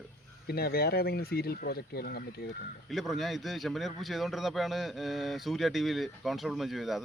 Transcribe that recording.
പിന്നെ വേറെ ഏതെങ്കിലും സീരിയൽ പ്രോജക്റ്റ് വല്ലതും കമ്മിറ്റ് ചെയ്തിട്ടുണ്ടോ? ഇല്ല ബ്രോ, ഞാൻ ഇത് ചെമ്പനീർ പൂ ചെയ്തുകൊണ്ടിരുന്നപ്പോഴാണ് സൂര്യ ടിവിയിൽ കോൺസ്റ്റബിൾ മഞ്ജു ചെയ്തത്. അത്.